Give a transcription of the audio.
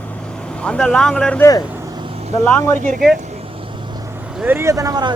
அந்த லாங்கிலேருந்து இந்த லாங் வரைக்கும் இருக்குது. பெரிய தென்னை மரம்.